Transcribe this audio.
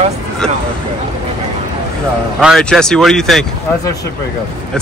All right, Jesse, what do you think? That's actually pretty good.